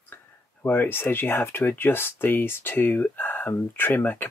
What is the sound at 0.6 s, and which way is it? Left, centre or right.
Speech, left.